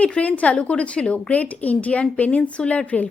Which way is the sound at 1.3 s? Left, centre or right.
Left.